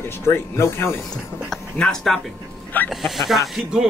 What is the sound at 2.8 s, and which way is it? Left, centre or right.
Speech, left.